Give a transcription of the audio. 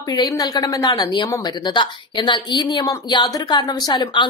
പിഴയും നൽകണമെന്നാണ് നിയമം വരുന്നത്. എന്നാൽ ഈ നിയമം യാതൊരു കാരണവശാലും